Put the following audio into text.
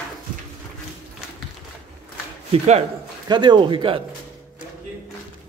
Ricardo, cadê o Ricardo? Aqui.